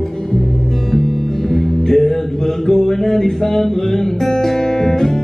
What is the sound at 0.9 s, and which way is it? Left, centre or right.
Music, centre.